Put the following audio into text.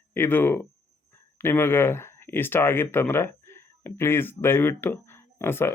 ಇದು ನಿಮಗೆ ಇಷ್ಟ ಆಗಿತ್ತಂದ್ರೆ ಪ್ಲೀಸ್ ದಯವಿಟ್ಟು.